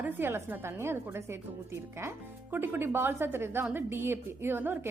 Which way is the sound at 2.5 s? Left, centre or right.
Right.